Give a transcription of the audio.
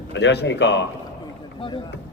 안녕하십니까.